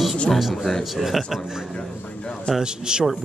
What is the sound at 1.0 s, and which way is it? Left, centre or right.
Speech, centre.